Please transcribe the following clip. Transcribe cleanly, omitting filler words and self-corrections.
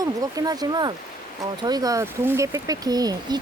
무겁긴 하지만 저희가 동계 백패킹.